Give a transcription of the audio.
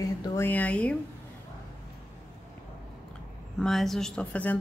Perdoem aí, mas eu estou fazendo.